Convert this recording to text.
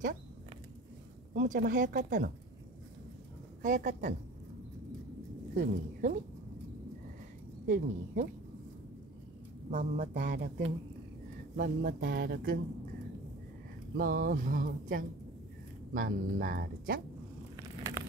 ちゃん、ももちゃんも早かったの。早かったの。ふみふみ。ふみふみ。もも太郎くん、もも太郎くん、ももちゃん、まんまるちゃん。